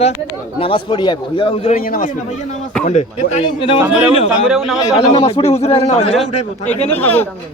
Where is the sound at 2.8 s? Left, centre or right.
Left.